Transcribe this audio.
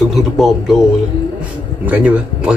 總統都幫唔到我啦。唔緊要啦，我。